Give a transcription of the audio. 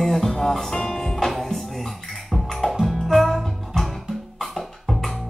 Across the big brass bed.